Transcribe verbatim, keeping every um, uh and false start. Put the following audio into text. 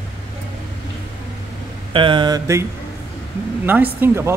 Uh, the nice thing about